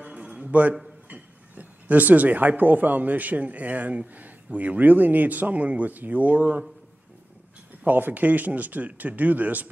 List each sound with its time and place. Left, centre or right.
0.0 s a sound: right
1.0 s speech: right
7.8 s speech: right